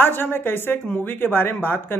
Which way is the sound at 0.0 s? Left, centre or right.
Left.